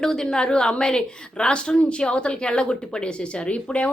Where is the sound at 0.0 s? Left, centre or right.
Centre.